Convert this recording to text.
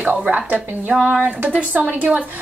All wrapped up in yarn, but there's so many cute ones.